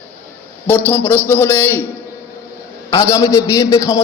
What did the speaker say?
প্রথম প্রশ্ন হলো এই, আগামীতে বিএনপি ক্ষমতা।